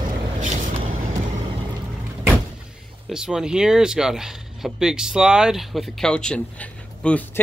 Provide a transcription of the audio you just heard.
This one here's got a big slide with a couch and booth.